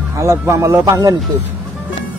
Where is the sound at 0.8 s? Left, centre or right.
Right.